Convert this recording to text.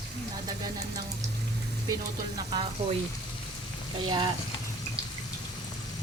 Nadaganan ng pinutol na kahoy. Kaya.